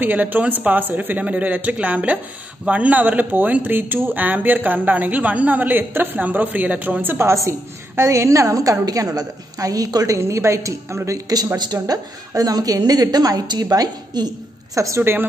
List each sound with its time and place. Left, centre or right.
0.0 s speech: right
7.4 s a woman's voice: right
10.1 s a woman's voice: right
11.5 s a woman's voice: right
15.0 s a woman's voice: right